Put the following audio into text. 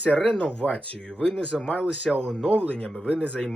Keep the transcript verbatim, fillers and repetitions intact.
Реновацією, ви не займалися оновленнями, ви не займалися.